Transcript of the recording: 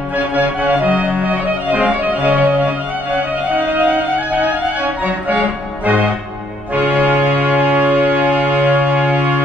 (no speech)